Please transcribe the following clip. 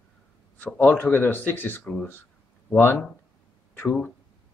So altogether 6 screws. 1, 2,